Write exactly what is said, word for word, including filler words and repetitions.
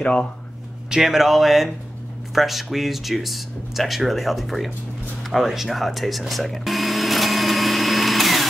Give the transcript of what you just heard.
It all. Jam it all in. Fresh squeezed juice. It's actually really healthy for you. I'll let you know how it tastes in a second.